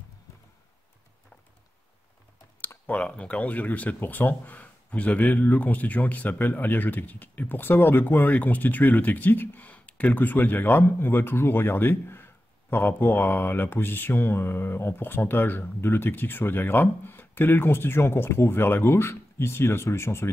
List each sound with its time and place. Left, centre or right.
2.9 s speech: centre; by 20.2 s left